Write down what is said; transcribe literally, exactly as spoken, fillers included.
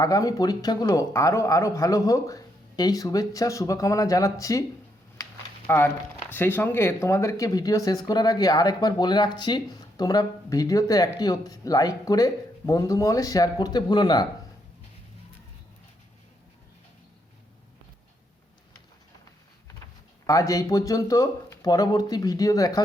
আগামী পরীক্ষাগুলো আরও আরও ভালো হোক, এই শুভেচ্ছা শুভকামনা জানাচ্ছি। আর সেই সঙ্গে তোমাদেরকে ভিডিও শেষ করার আগে আর একবার বলে রাখছি, তোমরা ভিডিওতে একটি লাইক করে বন্ধু মহলে শেয়ার করতে ভুলো না। আজ এই পর্যন্ত, পরবর্তী ভিডিও দেখা।